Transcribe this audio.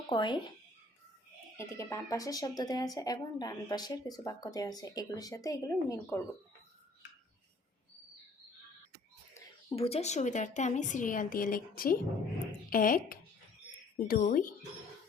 কয়ে এদিকে বাম পাশের শব্দ দেওয়া আছে এবং ডান পাশের কিছু বাক্য দেওয়া আছে, এগুলোর সাথে এগুলো মিল করব। বোঝার সুবিধার্থে আমি সিরিয়াল দিয়ে লিখছি 1, 2।